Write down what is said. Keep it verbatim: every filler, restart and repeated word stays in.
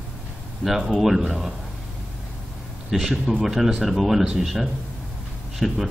دا oval به راواخلو. د shift په بټنه سره به ونسئ، ښه، shift.